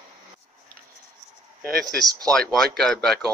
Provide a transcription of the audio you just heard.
Now if this plate won't go back on,